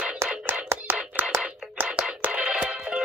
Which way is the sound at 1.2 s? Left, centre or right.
Right.